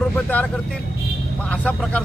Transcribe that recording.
रुपये तयार करतील. मग असा प्रकार.